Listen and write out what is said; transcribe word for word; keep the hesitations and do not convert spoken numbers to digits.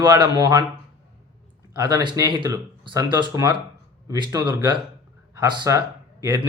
గుడివాడ మోహన్, అతని స్నేహితులు సంతోష్ కుమార్, విష్ణుదుర్గ, హర్ష.